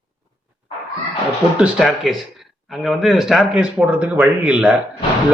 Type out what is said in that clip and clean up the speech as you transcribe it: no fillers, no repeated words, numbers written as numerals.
Put staircase. அங்கே வந்து stair case போடுறதுக்கு வழி இல்லை.